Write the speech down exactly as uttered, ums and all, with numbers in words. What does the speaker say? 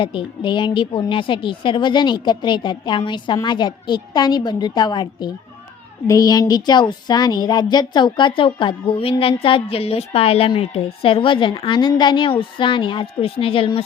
जाते. दहीहंडी फोडण्यासाठी सर्वजण एकत्र येतात, त्यामुळे समाजात एकता आणि बंधुता वाढते. दहीहंडीच्या उत्साहाने राज्यात चौका चौकात गोविंदांचा आज जल्लोष पाहायला मिळतोय. सर्वजण आनंदाने, उत्साहाने आज कृष्ण जन्म.